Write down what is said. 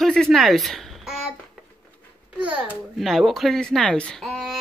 Colour is his nose? Blue. No, what colour is his nose?